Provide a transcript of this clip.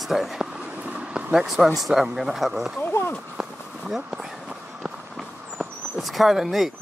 Next Wednesday I'm going to have a... Oh, wow. Yep. It's kind of neat.